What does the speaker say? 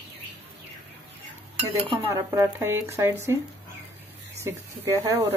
ये देखो हमारा पराठा एक साइड से सिक चुका है और।